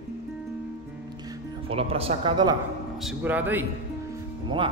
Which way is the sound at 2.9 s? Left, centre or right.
Centre.